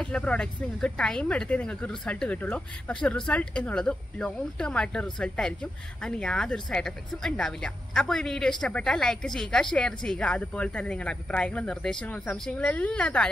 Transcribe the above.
ആയിട്ടുള്ള പ്രോഡക്ട്സ് നിങ്ങൾക്ക് ടൈം എടുത്തേ നിങ്ങൾക്ക് റിസൾട്ട് കിട്ടുള്ളൂ. പക്ഷേ റിസൾട്ട് എന്നുള്ളത് ലോങ് ടേം ആയിട്ടുള്ള റിസൾട്ട് ആയിരിക്കും. അതിന് യാതൊരു സൈഡ് എഫക്ട്സും ഉണ്ടാവില്ല. അപ്പോൾ ഈ വീഡിയോ ഇഷ്ടപ്പെട്ടാൽ ലൈക്ക് ചെയ്യുക, ഷെയർ ചെയ്യുക. അതുപോലെ തന്നെ നിങ്ങളുടെ അഭിപ്രായങ്ങളും നിർദ്ദേശങ്ങളും സംശയങ്ങളും എല്ലാം താഴെ.